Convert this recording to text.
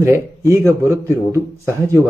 ಅಂದ್ರೆ ಈಗ ಬರುತ್ತಿರುವುದು ಸಹಜವಾಗಿ.